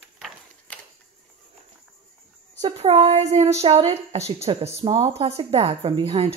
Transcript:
Surprise, Anna shouted as she took a small plastic bag from behind